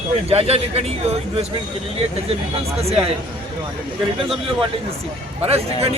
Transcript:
ज्या ज्या ठिकाणी इन्व्हेस्टमेंट केलेली आहे त्याचे रिटर्न्स कसे आहेत, ते रिटर्न्स आपल्याला वाढले दिसतील बऱ्याच ठिकाणी.